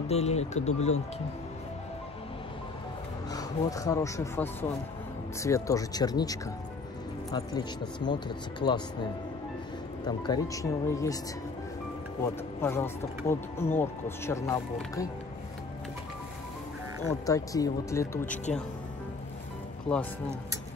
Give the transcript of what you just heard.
Модели экодубленки. Вот хороший фасон. Цвет тоже черничка. Отлично смотрится, классные. Там коричневые есть. Вот, пожалуйста, под норку с чернобуркой. Вот такие вот летучки. Классные.